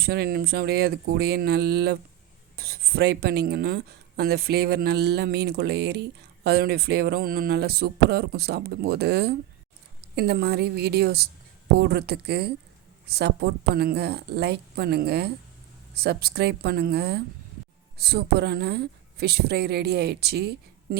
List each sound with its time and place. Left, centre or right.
0.0 s speech: right